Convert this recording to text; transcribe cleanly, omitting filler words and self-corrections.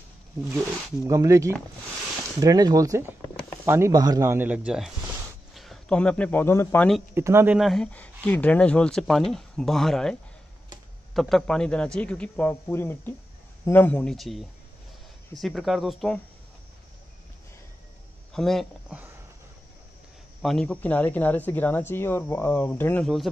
जो गमले की ड्रेनेज होल से पानी बाहर ना आने लग जाए। तो हमें अपने पौधों में पानी इतना देना है कि ड्रेनेज होल से पानी बाहर आए, तब तक पानी देना चाहिए, क्योंकि पूरी मिट्टी नम होनी चाहिए। इसी प्रकार दोस्तों हमें पानी को किनारे किनारे से गिराना चाहिए और ड्रेनेज होल से।